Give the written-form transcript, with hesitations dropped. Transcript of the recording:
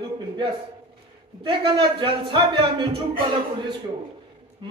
دوکپن بیاس۔ دیکھہ نہ جلسہ بیا می چُک پا لہ پولیس کھیونگ۔